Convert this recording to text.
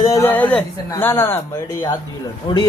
এই যে, না না না, এডি হাত দিল ওডি।